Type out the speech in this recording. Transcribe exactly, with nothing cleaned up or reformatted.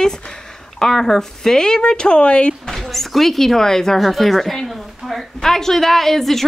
Are her favorite toys. Squeaky toys are her She likes favorite. tearing them apart. Actually, that is the truth.